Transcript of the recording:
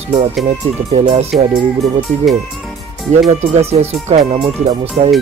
Slot automatik ke Piala Asia 2023. Ia adalah tugas yang sukar namun tidak mustahil.